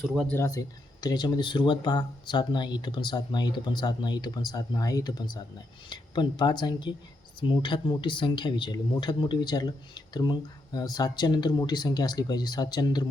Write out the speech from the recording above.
सुरुवात जर असेल तर याच्यामध्ये सुरुवात पहा, 7 नाही, इथं पण 7 नाही, इथं पण 7 नाही, इथं पण 7 नाही, इथं पण 7 नाही. पण 5 अंकी मोठ्यात मोठी संख्या विचारली, मोठ्यात मोठी विचारलं तर मग 7च्या नंतर मोठी संख्या असली पाहिजे. 7च्या नंतर.